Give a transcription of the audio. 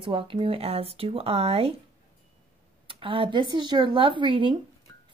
Welcome you, as do I. This is your love reading.